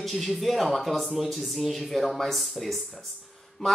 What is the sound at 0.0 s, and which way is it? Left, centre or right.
Speech, centre.